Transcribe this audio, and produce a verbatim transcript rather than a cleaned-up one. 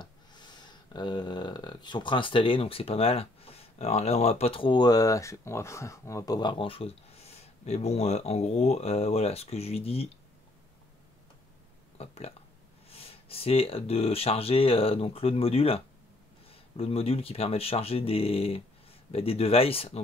euh, qui sont préinstallés, donc c'est pas mal. Alors là, on va pas trop, euh, on va, on va pas voir grand chose. Mais bon, euh, en gros, euh, voilà ce que je lui dis. Hop là. C'est de charger euh, donc load module, load module qui permet de charger des, bah, des devices. Donc